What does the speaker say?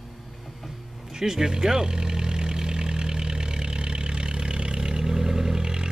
She's good to go.